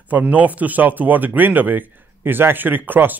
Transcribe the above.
from north to south toward the Grindavik is actually crossed